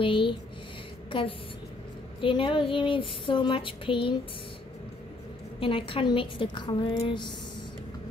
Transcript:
Way, because they never give me so much paint and I can't mix the colors.